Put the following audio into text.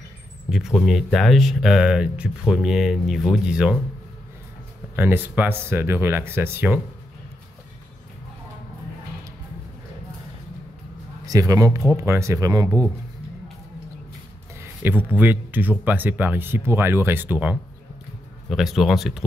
Du premier étage, du premier niveau, disons, un espace de relaxation. C'est vraiment propre, hein, c'est vraiment beau. Et vous pouvez toujours passer par ici pour aller au restaurant. Le restaurant se trouve